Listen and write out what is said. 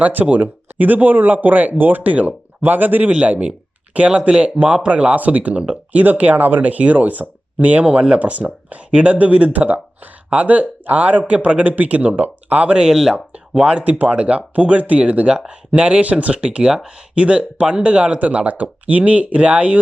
പോലും ഇതുപോലുള്ള കുറേ ഗോഷ്ഠികളും വകതിരിവില്ലായ്മയും കേരളത്തിലെ മാപ്രകൾ ആസ്വദിക്കുന്നുണ്ട്. ഇതൊക്കെയാണ് അവരുടെ ഹീറോയിസം. നിയമമല്ല പ്രശ്നം, ഇടതുവിരുദ്ധത. അത് ആരൊക്കെ പ്രകടിപ്പിക്കുന്നുണ്ടോ അവരെയെല്ലാം വാഴ്ത്തിപ്പാടുക, പുകഴ്ത്തി എഴുതുക, നരേഷൻ സൃഷ്ടിക്കുക. ഇത് പണ്ട് കാലത്ത് നടക്കും. ഇനി രായു.